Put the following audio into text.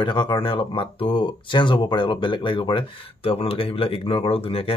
থকাৰ কাৰণে অলপ মাতটো চেঞ্জ হ'ব পাৰে, অলপ বেলেগ লাগিব পাৰে। তো আপোনালোকে সেইবিলাক ইগন'ৰ কৰক ধুনীয়াকৈ।